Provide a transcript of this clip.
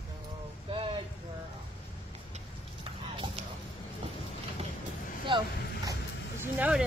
Go, good girl. Girl. So, as you notice,